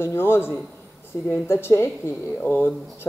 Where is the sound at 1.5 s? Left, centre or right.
Left.